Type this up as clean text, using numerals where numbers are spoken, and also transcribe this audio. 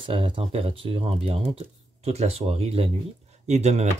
À température ambiante toute la soirée, la nuit. Et demain matin,